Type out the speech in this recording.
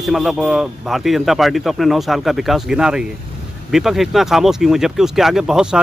मतलब भारतीय जनता पार्टी तो अपने 9 साल का विकास गिना रही है, विपक्ष इतना खामोश क्यों है जबकि उसके आगे बहुत सारे।